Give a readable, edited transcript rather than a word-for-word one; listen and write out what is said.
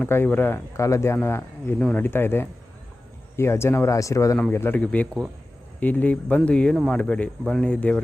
ಇವರ ಕಾಲಧ್ಯಾನ ಇನ್ನೂ ನಡೀತಾ ಇದೆ. ಈ ಅಜ್ಜನವರ ಆಶೀರ್ವಾದ ನಮಗೆಲ್ಲರಿಗೂ ಬೇಕು. ಇಲ್ಲಿ ಬಂದು ಏನು ಮಾಡಬೇಡಿ, ಬನ್ನಿ ದೇವರ.